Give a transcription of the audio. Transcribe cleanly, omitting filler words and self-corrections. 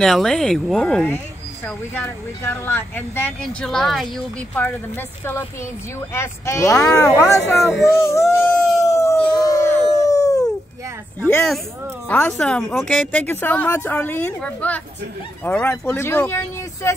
LA. Whoa. Right? So we got it. We got a lot. And then in July, you will be part of the Miss Philippines USA. Wow, awesome. Woo! Yes. Okay. Yes. Awesome. Okay, thank you so much, Arlene. We're booked. All right, fully booked. Junior New Sister.